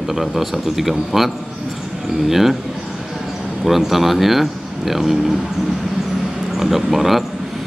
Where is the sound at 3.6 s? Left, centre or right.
Centre.